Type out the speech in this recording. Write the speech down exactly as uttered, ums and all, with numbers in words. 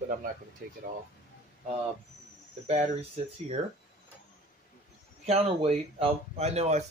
but I'm not gonna take it off. Uh, the battery sits here. Counterweight, uh, I know I said